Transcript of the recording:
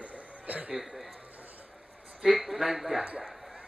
Straight line क्या है?